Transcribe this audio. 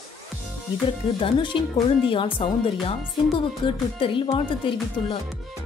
இதற்கு தனுஷின் கொழுந்தியால் சௌந்தர்யா சிம்புவுக்கு ட்விட்டரில் வாழ்த்து தெரிவித்துள்ளார்.